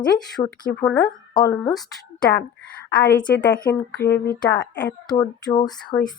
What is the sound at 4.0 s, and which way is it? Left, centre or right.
Speech, left.